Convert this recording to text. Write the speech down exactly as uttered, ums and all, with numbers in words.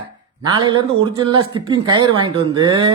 நாளையிலேருந்து ஒரிஜினலாக ஸ்கிப்பிங் கயிறு வாங்கிட்டு வந்து.